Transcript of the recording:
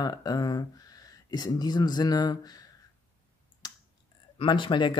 Ist in diesem Sinne manchmal der